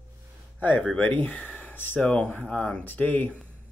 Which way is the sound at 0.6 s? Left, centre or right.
Left.